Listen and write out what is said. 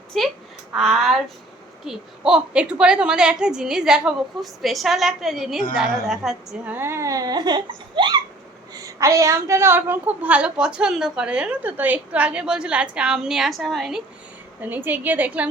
আর কি, ও একটু পরে তোমাদের একটা জিনিস দেখাবো, খুব স্পেশাল একটা জিনিস, দাঁড়াও দেখাচ্ছি। হ্যাঁ, আর এই আমটা না অর্পণ খুব ভালো পছন্দ করে জানো তো। তো একটু আগে বলছিল আজকে আম নিয়ে আসা হয়নি, তো নিচে গিয়ে দেখলাম।